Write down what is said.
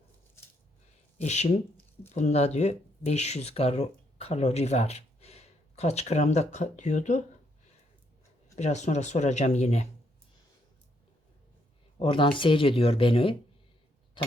Eşim bunda diyor 500 kalori var. Kaç gramda diyordu? Biraz sonra soracağım yine. Oradan seyrediyor beni.